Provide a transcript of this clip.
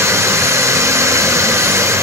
(no speech)